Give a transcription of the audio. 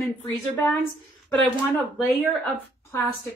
In freezer bags, but I want a layer of plastic.